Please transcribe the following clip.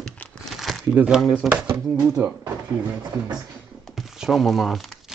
Viele sagen, das ist ein guter für die Redskins. Schauen wir mal.